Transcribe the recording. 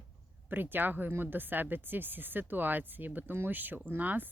Притягуємо до себе ці всі ситуації, бо тому що у нас